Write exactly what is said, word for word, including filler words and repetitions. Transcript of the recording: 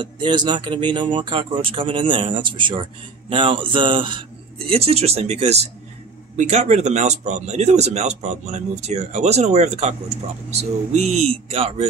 There's not gonna be no more cockroach coming in there, that's for sure. Now, the it's interesting because we got rid of the mouse problem. I knew there was a mouse problem when I moved here. I wasn't aware of the cockroach problem, so we got rid